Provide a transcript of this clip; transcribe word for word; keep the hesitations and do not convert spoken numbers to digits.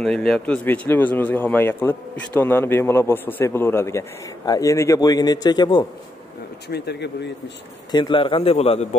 Deyilyapti. O'zbekchilik o'zimizga himoya qilib uch tonnani bemalol bosib olsak bo'laveradi ekan. Eniga bo'yiga necha aka bu? uch metrga bir yetmish. Tentlari qanday bo'ladi?